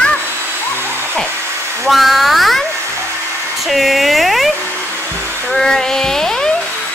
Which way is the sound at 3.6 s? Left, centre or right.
Centre.